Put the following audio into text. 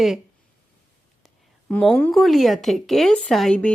Mongolia থেকে।